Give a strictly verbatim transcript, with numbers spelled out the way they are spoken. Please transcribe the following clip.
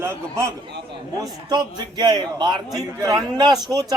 લગભગ most of જગ્યાએ બારથી ત્રણના શો.